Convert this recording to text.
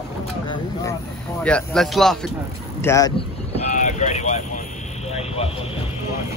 Yeah, let's laugh at Dad. Grady White one. Grady White one.